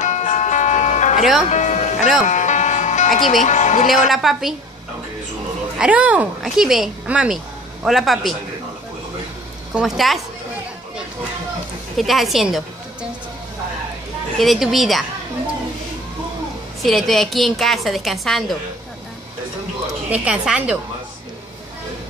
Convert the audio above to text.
Aarón, Aarón, aquí ve, dile hola, papi. Aarón, aquí ve, a mami. Hola, papi. ¿Cómo estás? ¿Qué estás haciendo? ¿Qué de tu vida? Sí, estoy aquí en casa descansando. Descansando.